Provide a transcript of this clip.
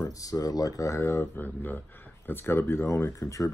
Like I have, and that's got to be the only contributor.